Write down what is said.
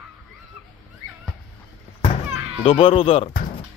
Добър удар.